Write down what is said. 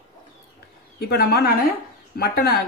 இப்போ நான் மட்டனை